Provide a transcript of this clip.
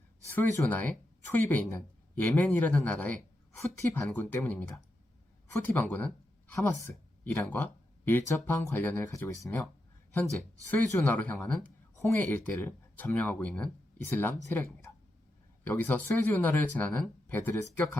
수에즈 운하의 초입에 있는 예멘이라는 나라의 후티 반군 때문입니다. 후티 반군은 하마스, 이란과 밀접한 관련을 가지고 있으며 현재 수에즈 운하로 향하는 홍해 일대를 점령하고 있는 이슬람 세력입니다. 여기서 수에즈 운하를 지나는 배들을 습격한